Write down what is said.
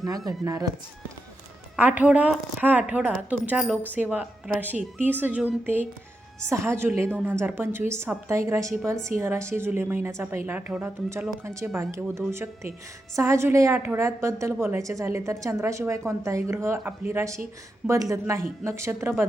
घडणारच. हा आठवडा तुमच्या लोकसेवा राशी 30 जून ते 6 जुलै 2025. साप्ताहिक राशीफल. सिंह राशी. जुलै महिन्याचा पहिला आठवडा तुमच्या लोकांचे भाग्य उदवू शकते. 6 जुलै या आठवड्याबद्दल बोलायचे झाले तर चंद्राशिवाय कोणताही ग्रह आपली राशी बदलत नाही. नक्षत्र.